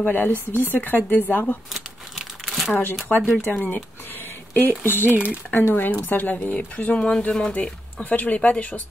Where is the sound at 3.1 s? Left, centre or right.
Left.